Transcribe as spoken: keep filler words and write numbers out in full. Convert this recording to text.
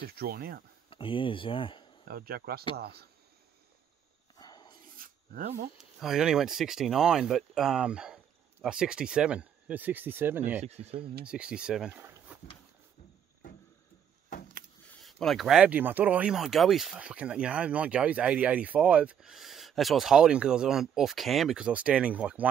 Just drawn out. He is, yeah. Old Jack Russell ass. Yeah, well. Oh, he only went sixty-nine, but um, uh, sixty-seven. sixty-seven, yeah. sixty-seven, yeah. sixty-seven. When I grabbed him, I thought, oh, he might go. He's fucking, you know, he might go. He's eighty, eighty-five. That's why I was holding him, because I was on off cam, because I was standing like one.